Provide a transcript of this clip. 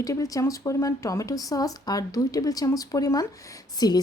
Table চামচ পরিমাণ tomato sauce আর 2 table চামচ পরিমাণ চিলি।